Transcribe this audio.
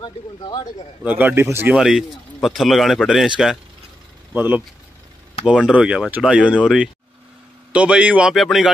पूरा गाड़ी फंस गई हमारी, पत्थर लगाने पड़ रहे हैं इसका, मतलब बवंडर हो गया भाई, चढ़ाई होने हो रही। तो भाई वहाँ पे अपनी गाड़ी।